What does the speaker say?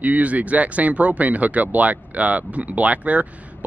You use the exact same propane to hook up black